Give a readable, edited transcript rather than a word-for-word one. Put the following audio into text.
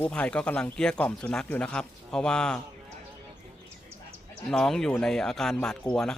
กู้ภัยก็กำลังเกลี้ยกล่อมสุนัขอยู่นะครับ เพราะว่า น้องอยู่ในอาการหวาดกลัวนะ